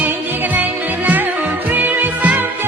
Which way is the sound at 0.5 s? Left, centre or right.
Right.